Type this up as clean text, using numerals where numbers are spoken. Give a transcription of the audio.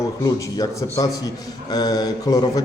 Ludzi i akceptacji kolorowego.